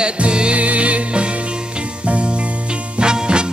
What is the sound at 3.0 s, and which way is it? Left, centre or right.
Music, right.